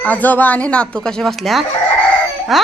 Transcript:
आजोबा आणि नातू कसे बसल्या?